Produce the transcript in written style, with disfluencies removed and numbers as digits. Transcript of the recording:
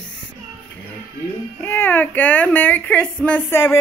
Thank you. Yeah, good. Merry Christmas, everybody.